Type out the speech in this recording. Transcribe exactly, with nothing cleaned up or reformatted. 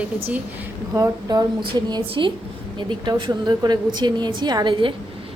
রেখেছি, ঘর টর মুছে নিয়েছি, এদিকটাও সুন্দর করে গুছিয়ে নিয়েছি। আর এই যে।